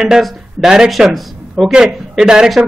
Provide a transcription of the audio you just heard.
Directions, okay, ये direction.